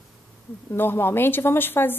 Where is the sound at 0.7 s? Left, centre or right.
Left.